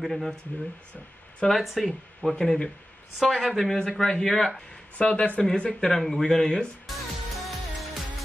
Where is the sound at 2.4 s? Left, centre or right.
Centre.